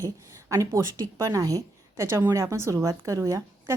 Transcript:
आणि पौष्टिक पण आहे, त्याच्यामुळे आपण सुरुवात करूया.